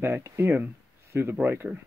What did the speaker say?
back in through the breaker.